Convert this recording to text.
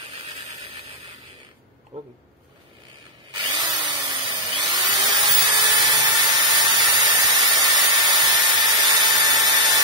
Ok.